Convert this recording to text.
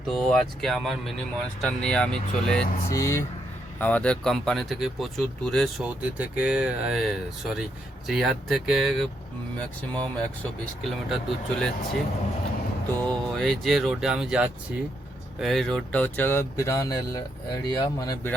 তো আজকে আমার মিনি মনস্টার নিয়ে আমি চলে এসেছি আমাদের কোম্পানি থেকে প্রচুর দূরে, সৌদি থেকে, সরি রিয়াদ থেকে ম্যাক্সিমাম 120 কিলোমিটার দূর চলে এসেছি। তো এই যে রোডে আমি যাচ্ছি, এই রোডটা হচ্ছে বিরান এরিয়া, মানে।